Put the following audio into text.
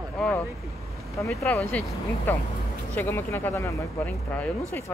Ó, tá meio travando, gente. Então, chegamos aqui na casa da minha mãe, bora entrar. Eu não sei se vai.